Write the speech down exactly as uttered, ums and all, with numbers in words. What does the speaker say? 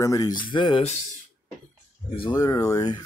Remedies. This is literally